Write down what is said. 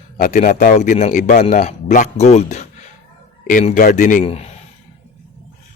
At tinatawag din ng iba na black gold in gardening.